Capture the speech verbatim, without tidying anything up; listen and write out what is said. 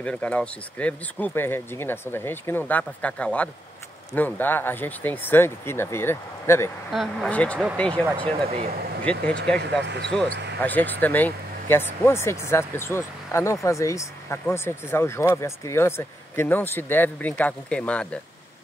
No canal, se inscreva. Desculpa a indignação da gente, que não dá pra ficar calado. Não dá, a gente tem sangue aqui na veia, né? Né, bem? Uhum. A gente não tem gelatina na veia. Do jeito que a gente quer ajudar as pessoas, a gente também quer conscientizar as pessoas a não fazer isso, a conscientizar os jovens, as crianças, que não se deve brincar com queimada.